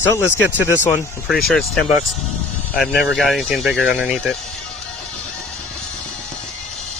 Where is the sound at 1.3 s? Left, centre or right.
Centre.